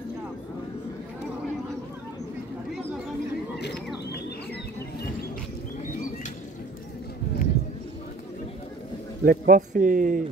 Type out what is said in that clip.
Le coffee.